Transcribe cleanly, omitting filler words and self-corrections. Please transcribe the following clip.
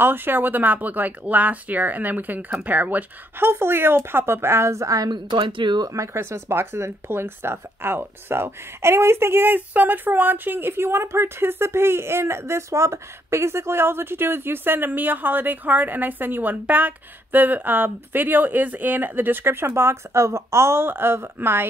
I'll share what the map looked like last year, and then we can compare, which hopefully it will pop up as I'm going through my Christmas boxes and pulling stuff out. So anyways, thank you guys so much for watching. If you want to participate in this swap, basically all that you do is you send me a holiday card and I send you one back. The video is in the description box of all of my